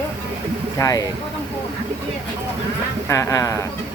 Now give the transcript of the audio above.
ใช่ ก็ต้องโทรหาพี่เทพโทรหา อ่า